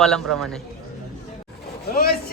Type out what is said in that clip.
वाल्यांप्रमाणे.